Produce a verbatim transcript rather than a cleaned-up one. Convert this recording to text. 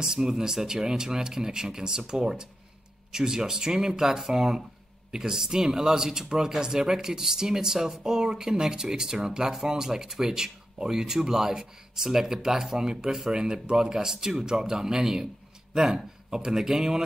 Smoothness that your internet connection can support. Choose your streaming platform, because Steam allows you to broadcast directly to Steam itself or connect to external platforms like Twitch or YouTube Live. Select the platform you prefer in the Broadcast to drop-down menu. Then, open the game you want.